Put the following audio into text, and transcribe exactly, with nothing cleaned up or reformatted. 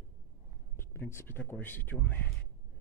Тут, в принципе, такое все темное.